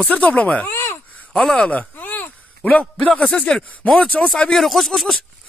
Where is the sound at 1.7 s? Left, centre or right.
Left.